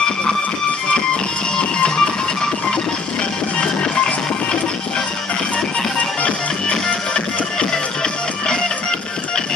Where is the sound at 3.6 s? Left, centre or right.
Left.